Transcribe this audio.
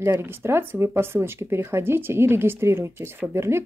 Для регистрации вы по ссылочке переходите и регистрируйтесь в Faberlic.